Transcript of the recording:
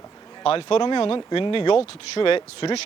Alfa Romeo'nun ünlü yol tutuşu ve sürüş